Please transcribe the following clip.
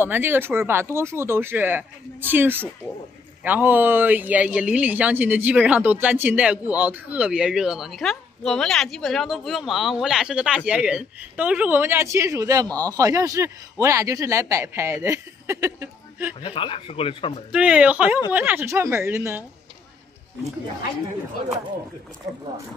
我们这个村儿吧，多数都是亲属，然后也邻里相亲的，基本上都沾亲带故啊，特别热闹。你看我们俩基本上都不用忙，我俩是个大闲人，都是我们家亲属在忙，好像是我俩就是来摆拍的。好像咱俩是过来串门的。对，好像我俩是串门的呢。